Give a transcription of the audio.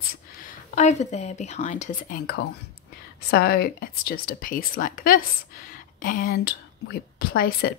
Over there behind his ankle. So it's just a piece like this, and we place it.